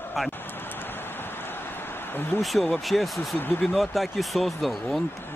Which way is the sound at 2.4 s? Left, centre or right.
Centre.